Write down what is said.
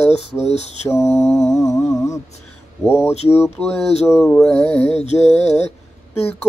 Deathless charm. Won't you please arrange it? Because